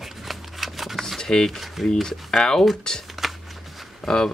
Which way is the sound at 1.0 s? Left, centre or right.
Centre.